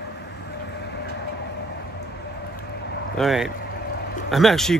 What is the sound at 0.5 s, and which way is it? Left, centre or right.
Train, left.